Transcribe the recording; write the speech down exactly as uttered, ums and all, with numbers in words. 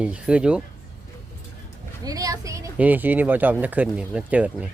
คืออยู่ นี่นี่เอาสีนี่ นี่ชี้นี่บ่จอมนจะขึ้นนี่มันเจิดนี่